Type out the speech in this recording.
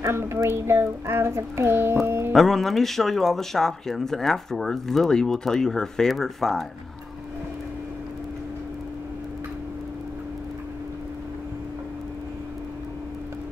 I'm a burrito. I'm a pen. Everyone, let me show you all the Shopkins, and afterwards, Lily will tell you her favorite five.